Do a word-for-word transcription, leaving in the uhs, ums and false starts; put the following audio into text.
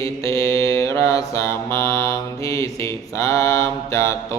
เตระสมังที่สิบสามจตุ